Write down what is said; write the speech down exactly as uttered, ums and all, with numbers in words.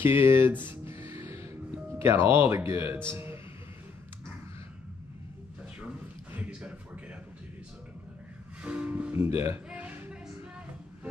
Kids. You got all the goods. Test your remote. I think he's got a four K Apple T V, so it don't matter. Yeah.